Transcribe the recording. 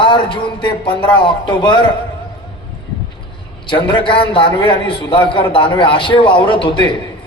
4 जून ते 15 ऑक्टोबर चंद्रकांत दानवे आणि सुधाकर दानवे असे वावरत होते.